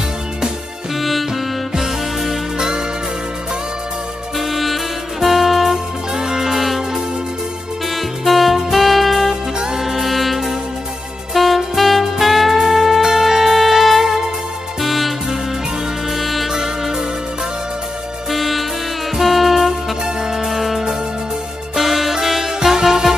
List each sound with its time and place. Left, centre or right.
0.9 s music: centre
1.8 s music: centre
4.4 s music: centre
6.1 s music: centre
7.9 s music: centre
16.4 s music: centre
18.3 s music: centre
20.2 s music: centre
20.4 s music: centre